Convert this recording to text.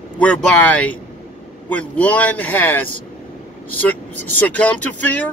Whereby when one has succumbed to fear,